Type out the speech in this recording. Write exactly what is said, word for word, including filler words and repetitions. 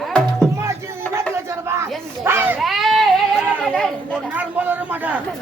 சும்மா வச்சு என்னத்துக்கு வச்சாருப்பா? எதுக்கு? ஏய், ஏய், ஏய், ஏய், ஏய், ஒரு நேரம் போல வர மாட்டேன்.